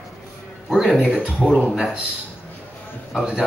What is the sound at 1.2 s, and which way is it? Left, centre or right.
Speech, right.